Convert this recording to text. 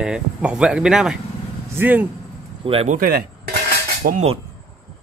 Để bảo vệ cái biến áp này. Riêng củ đẩy 4 cây này có một.